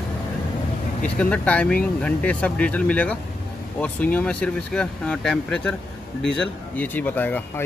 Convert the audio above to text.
इसके अंदर टाइमिंग, घंटे सब डिजिटल मिलेगा और सुइयों में सिर्फ इसका टेम्परेचर, डीजल ये चीज़ बताएगा।